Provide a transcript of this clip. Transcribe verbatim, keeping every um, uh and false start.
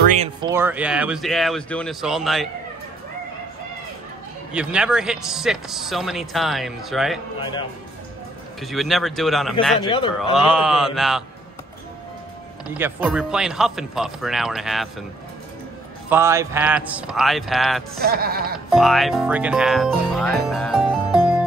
Three and four. Yeah, I was yeah, I was doing this all night. You've never hit six so many times, right? I know. Because you would never do it on a Magic Because on the other- Pearl. on the other game. Oh, no. You get four. We were playing Huff and Puff for an hour and a half, and five hats, five hats, five friggin' hats, five hats.